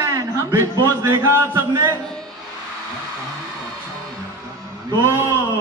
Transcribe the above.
Big boss देखा आप सबने? तो।